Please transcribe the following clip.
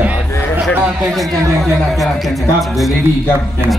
Can. Come, the lady, come. Can.